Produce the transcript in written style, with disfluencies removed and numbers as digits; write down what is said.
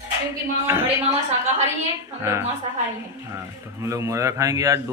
क्योंकि मामा, बड़े मामा शाकाहारी हैं, हम लोग मांसाहारी हैं। हाँ, तो हम लोग मुर्गा खाएंगे आज।